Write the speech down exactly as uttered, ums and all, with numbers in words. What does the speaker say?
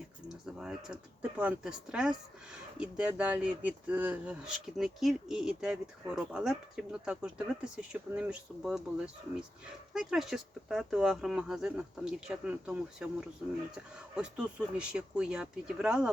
Як він називається, типу антистрес, іде далі від шкідників і іде від хвороб. Але потрібно також дивитися, щоб вони між собою були сумісні. Найкраще спитати у агромагазинах, там дівчата на тому всьому розуміються. Ось ту суміш, яку я підібрала.